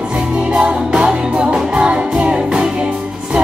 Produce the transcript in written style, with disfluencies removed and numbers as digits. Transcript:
Take me down a muddy road. I don't care if we get stuck.